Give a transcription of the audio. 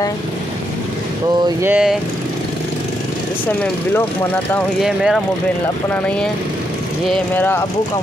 तो ये इससे मैं ब्लॉग बनाता हूँ। ये मेरा मोबाइल अपना नहीं है, ये मेरा अब्बू का।